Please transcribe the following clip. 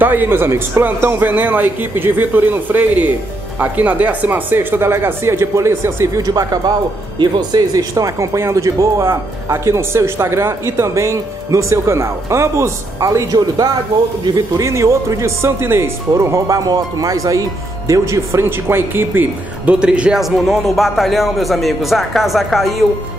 Tá aí, meus amigos, Plantão Veneno, a equipe de Vitorino Freire, aqui na 16ª Delegacia de Polícia Civil de Bacabal, e vocês estão acompanhando de boa aqui no seu Instagram e também no seu canal. Ambos, além de Olho d'Água, outro de Vitorino e outro de Santa Inês, foram roubar a moto, mas aí deu de frente com a equipe do 39º Batalhão, meus amigos. A casa caiu.